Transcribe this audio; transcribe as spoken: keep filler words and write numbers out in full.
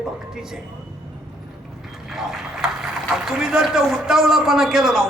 भक्तीच आहे. हा. आणि तुम्ही जर तो उतावळापणा केला ना.